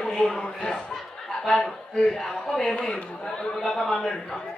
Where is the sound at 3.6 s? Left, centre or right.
Centre.